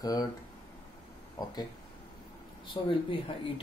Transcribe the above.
Curd. Okay, so we'll be eating.